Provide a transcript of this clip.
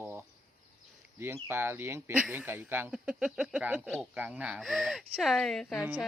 เลี้ยงปลาเลี้ยงเป็ดเลี้ยงไก่อยู่กลางโคกกลางนาไปแล้ว ใช่ค่ะใช่